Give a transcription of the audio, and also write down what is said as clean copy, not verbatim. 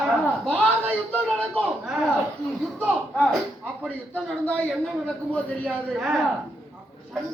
பாரத யுத்தம் நடக்கும். யுத்தம். அப்படி யுத்தம் நடந்தா என்ன நடக்குமோ தெரியாது.